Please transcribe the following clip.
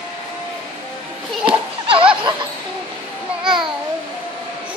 No.